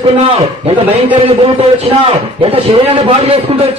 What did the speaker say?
ఎంత భయంకరంగా భూమితో వచ్చినావు, ఎంత శరీరాన్ని పాడు చేసుకుంటూ.